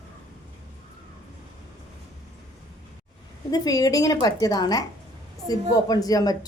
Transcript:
ഇത് ഫീഡിങ്ങിന് പറ്റിയതാണ്. Zip open ചെയ്യാൻ പറ്റും.